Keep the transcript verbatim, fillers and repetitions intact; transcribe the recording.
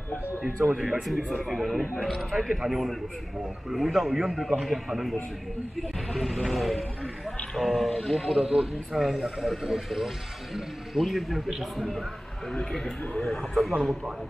일정을 지금 말씀드릴 수 없지만 짧게 다녀오는 것이고, 그리고 우리 당 의원들과 함께 가는 것이고, 그래서 저는 어, 무엇보다도 이 사안이 아까 말했던 것처럼 논의된 지는 꽤 됐습니다. 꽤 됐는데 갑자기 가는 것도 아니고.